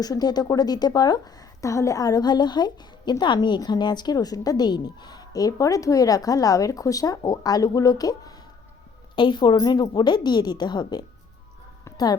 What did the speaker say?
রসুন থেতো করে দিতে পারো, তাহলে আরও ভালো হয়, কিন্তু আমি এখানে আজকে রসুনটা দিইনি। এরপরে ধুয়ে রাখা লাউয়ের খোসা ও আলুগুলোকে এই ফোড়নের উপরে দিয়ে দিতে হবে। তারপর।